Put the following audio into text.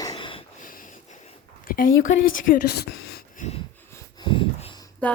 En yukarıya çıkıyoruz.